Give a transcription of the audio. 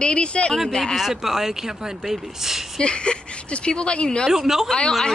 Babysit. I want to babysit, but I can't find babies. Just people that you know. I don't know anyone. I